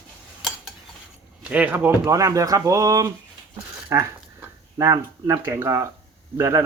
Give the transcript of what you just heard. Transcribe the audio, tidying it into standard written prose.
โอเคครับผม รอน้ำเดือดครับผม อ่ะ น้ำแก๋งก็เดือดแล้ว